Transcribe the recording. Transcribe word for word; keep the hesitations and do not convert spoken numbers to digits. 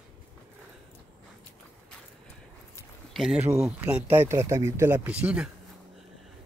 Tiene su planta de tratamiento de la piscina.